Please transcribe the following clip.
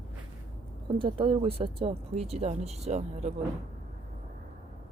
혼자 떠들고 있었죠? 보이지도 않으시죠, 여러분?